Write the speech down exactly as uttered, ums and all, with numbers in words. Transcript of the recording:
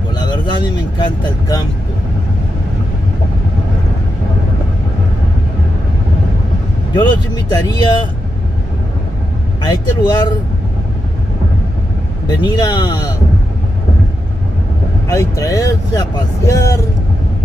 La verdad, a mí me encanta el campo. Yo los invitaría a este lugar, venir a, a distraerse, a pasear.